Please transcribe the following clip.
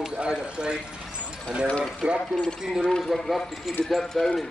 Either side, and they were grubbed in between the rows, were grubbed to keep the dirt down and